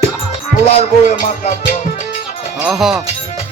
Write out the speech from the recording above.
পোলার বউয়ে মাথা। আহা।